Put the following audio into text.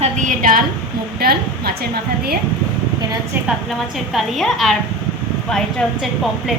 দিয়ে ডাল, মুগ ডাল মাছের মাথা দিয়ে। এখানে হচ্ছে কাতলা মাছের কালিয়া, আর এটা হচ্ছে পমফ্লেট।